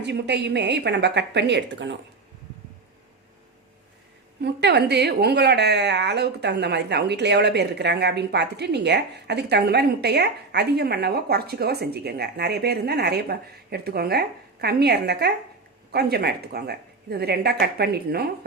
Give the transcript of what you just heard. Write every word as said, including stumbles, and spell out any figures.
அஞ்சு முட்டையுமே இப்போ நம்ம கட் பண்ணி எடுத்துக்கணும். முட்டை வந்து உங்களோட அளவுக்கு தகுந்த மாதிரி தான். உங்கள் வீட்டில் எவ்வளோ பேர் இருக்கிறாங்க அப்படின்னு பார்த்துட்டு நீங்கள் அதுக்கு தகுந்த மாதிரி முட்டையை அதிகம் பண்ணவோ குறைச்சிக்கவோ செஞ்சுக்கோங்க. நிறைய பேர் இருந்தால் நிறைய எடுத்துக்கோங்க, கம்மியாக இருந்தாக்கா கொஞ்சமாக எடுத்துக்கோங்க. இது வந்து ரெண்டாக கட் பண்ணிடணும்.